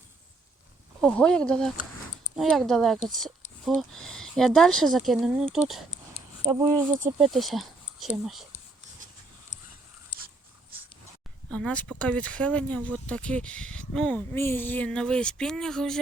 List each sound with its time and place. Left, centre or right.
1.0 s speech: centre
10.2 s dog: right
11.5 s speech: centre